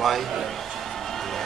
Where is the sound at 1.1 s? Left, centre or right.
Centre.